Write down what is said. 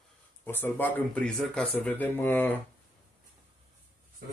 O să-l bag în priză ca să vedem.